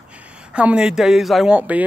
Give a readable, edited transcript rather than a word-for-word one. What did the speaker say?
How many days I won't be